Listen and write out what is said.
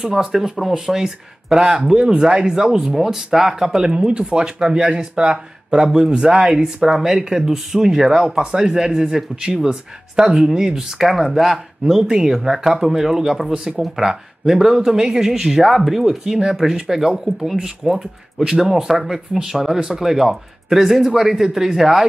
Nós temos promoções para Buenos Aires aos montes, tá? A Kappa ela é muito forte para viagens para Buenos Aires, para América do Sul em geral, passagens aéreas executivas, Estados Unidos, Canadá, não tem erro, né? A Kappa é o melhor lugar para você comprar. Lembrando também que a gente já abriu aqui, né, pra gente pegar o cupom de desconto. Vou te demonstrar como é que funciona. Olha só que legal. R$ 343.